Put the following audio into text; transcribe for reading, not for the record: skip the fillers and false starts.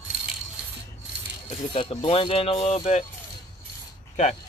Let's get that to blend in a little bit. Okay.